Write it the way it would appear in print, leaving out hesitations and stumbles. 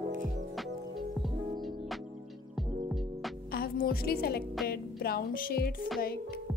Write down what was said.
I have mostly selected brown shades like